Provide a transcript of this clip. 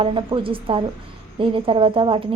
పూజిస్తారు. దీని తర్వాత వాటిని.